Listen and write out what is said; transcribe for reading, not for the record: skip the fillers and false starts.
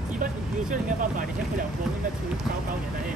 一般有些人没有办法，你黑不了光，因为球高高点的。